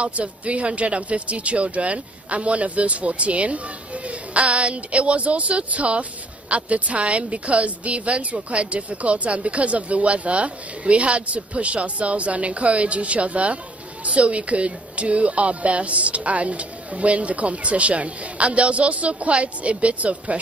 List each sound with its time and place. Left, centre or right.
0.0 s a woman's voice: right